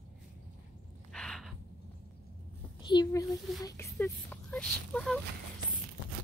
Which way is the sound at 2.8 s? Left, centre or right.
Centre.